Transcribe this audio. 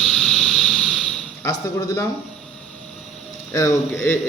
আস্তে করে দিলাম।